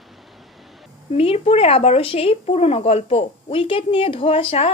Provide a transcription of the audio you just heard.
মিরপুরে আবারও সেই পুরনো গল্প, উইকেট নিয়ে ধোঁয়াশা।